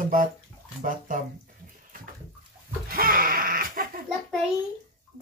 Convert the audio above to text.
Bathtub. Look, Daddy.